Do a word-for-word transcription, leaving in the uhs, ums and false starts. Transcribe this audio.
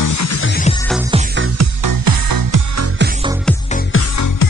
(no speech)